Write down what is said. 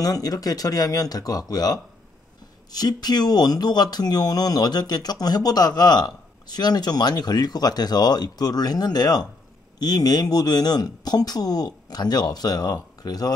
이렇게 처리하면 될 것 같고요. CPU 온도 같은 경우는 어저께 조금 해보다가 시간이 좀 많이 걸릴 것 같아서 입고를 했는데요. 이 메인보드에는 펌프 단자가 없어요. 그래서